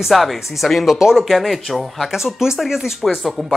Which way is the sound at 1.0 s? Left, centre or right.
Centre.